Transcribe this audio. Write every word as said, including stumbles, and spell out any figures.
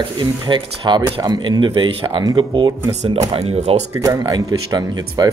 Impact habe ich am Ende welche angeboten. Es sind auch einige rausgegangen. Eigentlich standen hier zwei.